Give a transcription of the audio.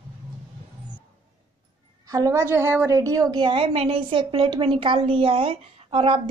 हलवा जो है वो रेडी हो गया है। मैंने इसे एक प्लेट में निकाल लिया है और आप।